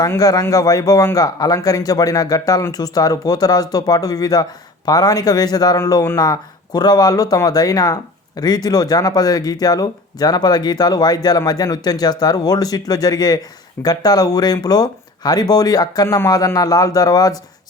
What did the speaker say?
రంగరంగ వైభవంగా అలంకరించబడిన ఘట్టాలను చూస్తారు. పోతరాజుతో పాటు వివిధ పౌరాణిక వేషధారణలో ఉన్న కుర్రవాళ్ళు తమదైన రీతిలో జానపద గీతాలు, వాయిద్యాల మధ్య నృత్యం చేస్తారు. ఓల్డ్ సిటీలో జరిగే ఘట్టాల ఊరేగింపులో హరిబౌలి, అక్కన్న మాదన్న, లాల్ దర్వాజా.